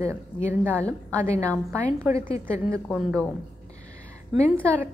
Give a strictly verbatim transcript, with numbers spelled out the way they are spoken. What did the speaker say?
இருந்தாலும் அதை நாம் பயன்படுத்தி தெரிந்து கொண்டோம். மின்சார.